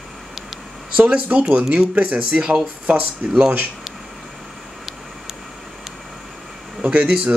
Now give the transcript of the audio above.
So let's go to a new place and see how fast it launched. Okay, this is